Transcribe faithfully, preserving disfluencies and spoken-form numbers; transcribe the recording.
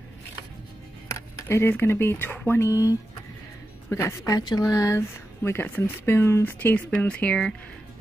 It is gonna be twenty. We got spatulas, we got some spoons, teaspoons here.